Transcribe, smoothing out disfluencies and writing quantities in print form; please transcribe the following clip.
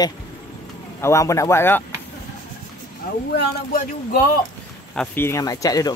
Awang pun nak buat kak? Awang nak buat juga. Afi dengan Mak Cat dia duduk.